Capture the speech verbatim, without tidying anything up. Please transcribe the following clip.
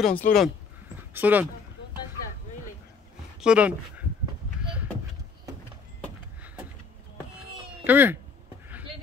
Down, slow down. Slow down. Don't touch that, really. Slow down. Come here.